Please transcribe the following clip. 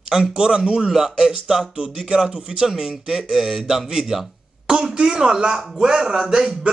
Ancora nulla è stato dichiarato ufficialmente da Nvidia. Continua la guerra dei